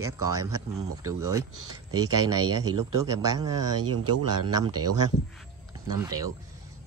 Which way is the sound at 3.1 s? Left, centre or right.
Centre.